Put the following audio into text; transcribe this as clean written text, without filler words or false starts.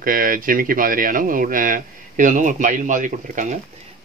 ஜிமிக்கி மாதிரியான ஒரு இது வந்து உங்களுக்கு மயில் மாதிரி கொடுத்துருக்காங்க.